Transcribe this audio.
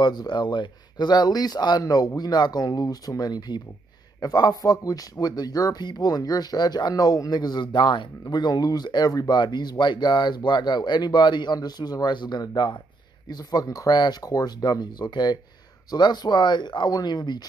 Of LA. Because at least I know we not going to lose too many people. If I fuck with your people and your strategy, I know niggas is dying. We're going to lose everybody. These white guys, black guys, anybody under Susan Rice is going to die. These are fucking crash course dummies, okay? So that's why I wouldn't even be